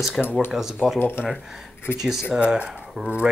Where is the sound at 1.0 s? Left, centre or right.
Left.